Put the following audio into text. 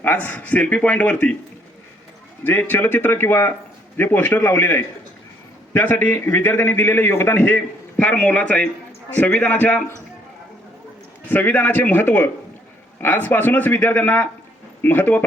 आज सेल्फी पॉईंटवरती जे चलचित्र किंवा जे पोस्टर लावलेले आहेत, त्यासाठी विद्यार्थ्यांनी दिलेले योगदान हे फार मोलाचं आहे. संविधानाचे महत्त्व आजपासूनच विद्यार्थ्यांना महत्त्व.